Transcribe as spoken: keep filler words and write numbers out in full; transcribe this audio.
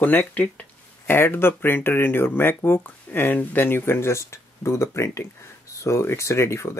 Connect it, add the printer in your MacBook, and then you can just do the printing. So it's ready for that.